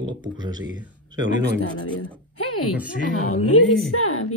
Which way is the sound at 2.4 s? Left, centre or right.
Left.